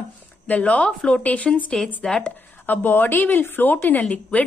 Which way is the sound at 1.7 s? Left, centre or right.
Centre.